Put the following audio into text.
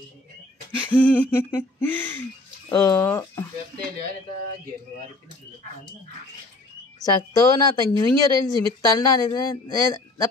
Oo. Sakto na, ta New Year rin, si Mital na.